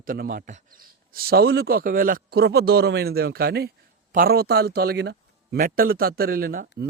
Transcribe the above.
మాట. సౌలుకు ఒకవేళ కృప దూరమైనదేమో కానీ పర్వతాలు తొలగిన, మెట్టలు తత్తరిల్లిన.